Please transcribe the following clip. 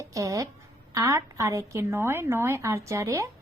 1, 8 আর একে 9, 9 আর 4-এ।